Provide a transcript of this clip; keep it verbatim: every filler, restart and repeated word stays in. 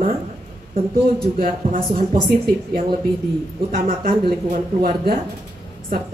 Tentu juga pengasuhan positif yang lebih diutamakan di lingkungan keluarga serta.